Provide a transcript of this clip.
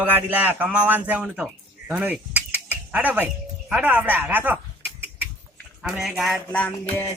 ગાડી લાયા, કમાવાનું છે હું તો ઘણું. હાડો ભાઈ, હાડો, આપણે આગા તો અમે ગાડલામ બે.